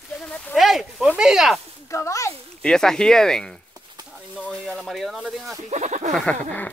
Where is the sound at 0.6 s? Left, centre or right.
Centre.